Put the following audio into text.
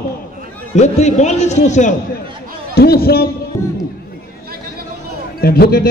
Every ball is crucial. Two from and look at.